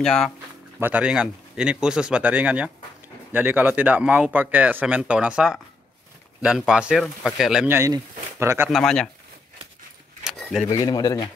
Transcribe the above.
Bata ringan. Ini khusus bata ringan ya. Jadi kalau tidak mau pakai semen tonasa dan pasir, pakai lemnya ini. Perekat namanya. Jadi begini modelnya.